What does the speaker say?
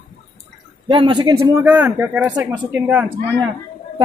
Dan masukin semua kan, ke keresek masukin kan semuanya.